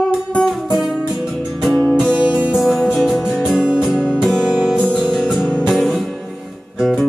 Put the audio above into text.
(no speech)